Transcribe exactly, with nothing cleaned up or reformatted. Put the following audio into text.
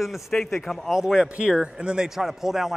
The mistake, they come all the way up here and then they try to pull down.